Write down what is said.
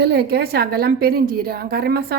ഇതിലേക്ക് ശകലം പെരിഞ്ജീരകം, കറി മസാല.